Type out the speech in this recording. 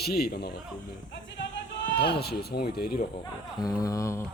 시에 일어나갖고 오늘 5시에 성우이 내리러 가고.